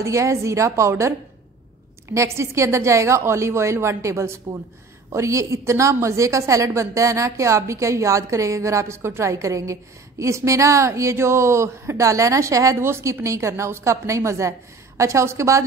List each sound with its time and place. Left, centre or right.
0.0 s a woman's voice: right